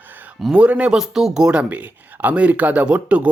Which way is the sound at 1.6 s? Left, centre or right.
Right.